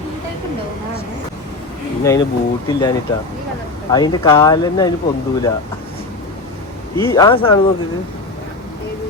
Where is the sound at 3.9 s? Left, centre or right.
Centre.